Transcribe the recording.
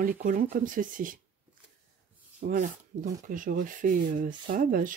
Les collant comme ceci. Voilà, donc je refais ça.